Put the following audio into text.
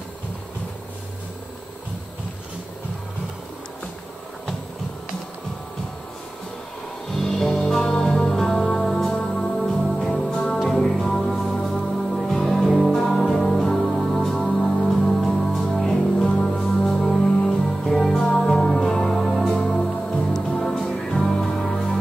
(no speech)